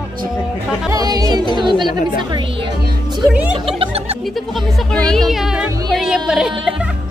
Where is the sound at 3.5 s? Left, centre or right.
Right.